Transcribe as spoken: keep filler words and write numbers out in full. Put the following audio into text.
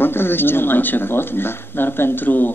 Nu numai ce pot, da. Dar pentru